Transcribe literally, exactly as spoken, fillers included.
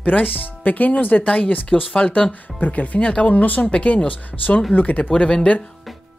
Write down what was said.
Pero hay pequeños detalles que os faltan, pero que al fin y al cabo no son pequeños, son lo que te puede vender.